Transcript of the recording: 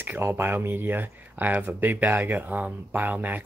All biomedia. I have a big bag of Biomax.